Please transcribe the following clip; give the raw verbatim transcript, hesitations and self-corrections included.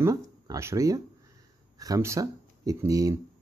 عشرية، خمسة، اتنين.